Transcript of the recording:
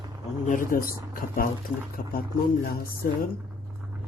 Onları da altını kapatmam lazım.